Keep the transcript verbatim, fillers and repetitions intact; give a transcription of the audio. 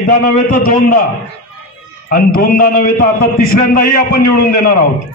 एकदा नव्हे तर दोनदा आणि दोनदा नव्हे तर आता तिसऱ्यांदाही आपण निवडून देणार आहोत.